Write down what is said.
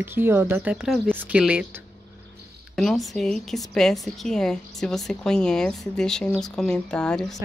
Aqui, ó, dá até pra ver esqueleto. Eu não sei que espécie que é. Se você conhece, deixa aí nos comentários.